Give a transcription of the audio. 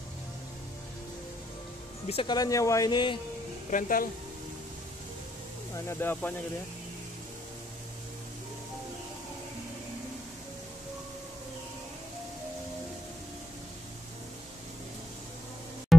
Bisa kalian nyewa ini rental. Nah, ini ada apanya gitu ya.